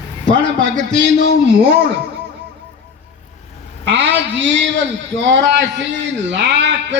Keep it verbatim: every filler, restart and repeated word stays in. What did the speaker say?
પણ ભક્તિનું મૂળ આ જીવ ચોરાશી લાખ.